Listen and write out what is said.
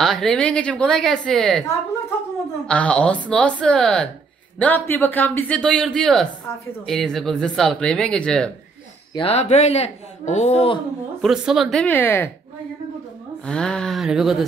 Ah Reymen yengeciğim, kolay gelsin. Daha bunları toplamadım. Ah olsun olsun. Ne yaptı bakalım, bizi doyur diyoruz. Afiyet olsun. Elinize kolunuza sağlık Reymen yengeciğim. Ya böyle. Oo, salonumuz. Burası salon değil mi? Burası yemek odamız. Aa, yemek odası.